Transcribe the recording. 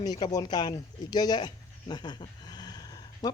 มีกระบวนการอีกเยอะแยะนะ เมื่อ